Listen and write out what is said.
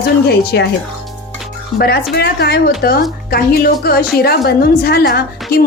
भाजून घ्यायचे आहेत. बराच वेळा काय होतं, काही लोक शिरा बनवून झाला की.